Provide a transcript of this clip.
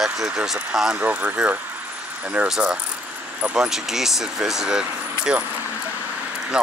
There's a pond over here, and there's a bunch of geese that visited. Here. No.